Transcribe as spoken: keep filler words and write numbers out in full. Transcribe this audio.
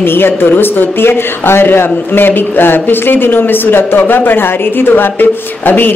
नीयत दुरुस्त होती है। और मैं अभी पिछले दिनों में सूरह तौबा पढ़ा रही थी, तो वहाँ पे अभी।